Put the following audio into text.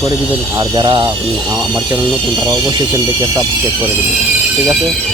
করে দিবেন। আর যারা আমার চ্যানেল নতুন তারা অবশ্যই চ্যানেলটিকে সাবস্ক্রাইব করে দিবেন, ঠিক আছে।